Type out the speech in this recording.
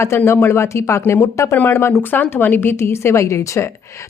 ખાતર ન મળવાથી પાકને મોટા પ્રમાણમાં નુકસાન થવાની ભીતિ સેવાઈ રહી છે.